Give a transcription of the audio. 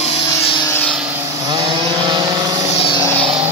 (no speech)